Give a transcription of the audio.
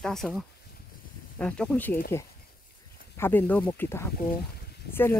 따서 조금씩 이렇게 밥에 넣어 먹기도 하고 샐러드.